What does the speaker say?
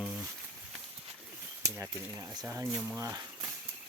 Hindi natin inaasahan yung mga.